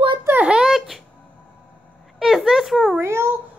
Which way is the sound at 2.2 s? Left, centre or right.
Centre.